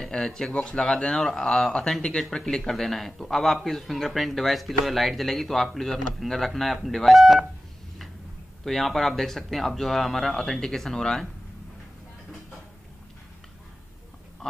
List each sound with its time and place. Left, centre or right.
0.1 s speech: centre
0.5 s speech: left
0.7 s speech: centre
8.6 s speech: centre